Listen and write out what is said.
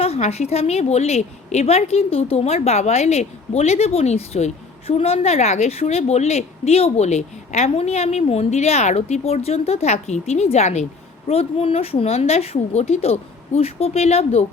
হাসি থামিয়ে বললে, এবার কিন্তু তোমার বাবা এলে বলে দেবো নিশ্চয়ই। সুনন্দা রাগের সুরে বললে, দিও বলে, এমনই আমি মন্দিরে আরতি পর্যন্ত থাকি, তিনি জানেন। প্রদ্যুম্ন সুনন্দার সুগঠিত পুষ্পপেলব।